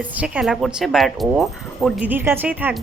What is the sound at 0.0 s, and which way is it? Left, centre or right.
Speech, centre.